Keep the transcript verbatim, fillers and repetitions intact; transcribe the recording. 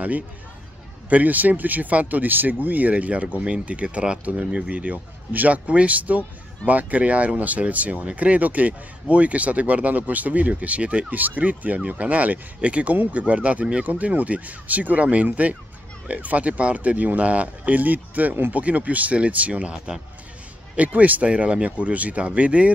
Per il semplice fatto di seguire gli argomenti che tratto nel mio video. Già questo va a creare una selezione. Credo che voi che state guardando questo video, che siete iscritti al mio canale e che comunque guardate i miei contenuti, sicuramente eh, fate parte di una elite un pochino più selezionata. E questa era la mia curiosità, vedere.